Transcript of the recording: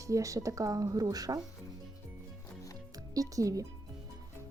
Є ще така груша і ківі.